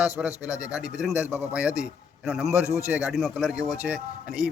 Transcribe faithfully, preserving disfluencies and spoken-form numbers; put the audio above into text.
પચાસ વર્ષ પહેલાં જે ગાડી બજરંગદાસ બાપા પાસે હતી એનો નંબર શું છે, ગાડીનો કલર કેવો છે અને એ.